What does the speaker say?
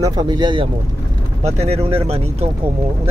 Una familia de amor. Va a tener un hermanito como una